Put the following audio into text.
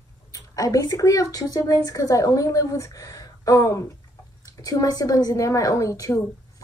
I basically have two siblings because I only live with two of my siblings and they're my only two.